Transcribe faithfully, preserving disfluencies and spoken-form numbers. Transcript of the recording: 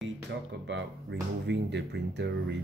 We talk about removing the printer.